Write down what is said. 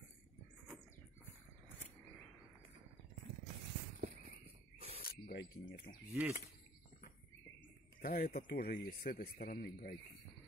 Гайки нету. Есть. Да, это тоже есть. С этой стороны гайки.